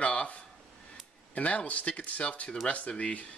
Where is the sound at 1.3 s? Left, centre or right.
Left.